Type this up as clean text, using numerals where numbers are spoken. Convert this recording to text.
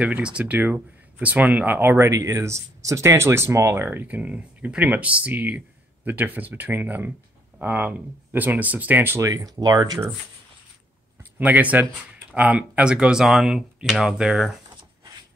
Activities to do. This one already is substantially smaller. You can pretty much see the difference between them. This one is substantially larger. And like I said, as it goes on, you know, they're